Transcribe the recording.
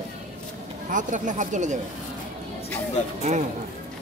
হাত রাখলে হাত জ্বলে যাবে।